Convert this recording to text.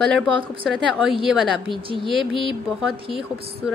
Colour बहुत खूबसूरत है। और ये वाला भी जी, ये भी बहुत ही खूबसूरत।